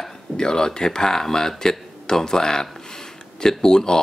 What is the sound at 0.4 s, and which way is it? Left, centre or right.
Speech, centre.